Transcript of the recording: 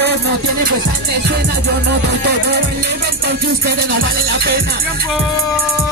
No tienen puesta en escena, yo no doy todo el level porque ustedes no valen la pena. ¡Tiempo!